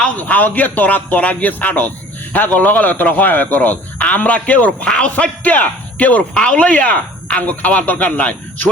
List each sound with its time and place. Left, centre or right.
0.2 s speech: left